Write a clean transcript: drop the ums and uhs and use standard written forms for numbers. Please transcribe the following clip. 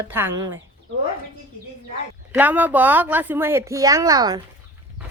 ถังเลย โอ้ยมันกินขี้ดินได้ เรามาบอกเราสิมาเห็ดเทียงเราอะ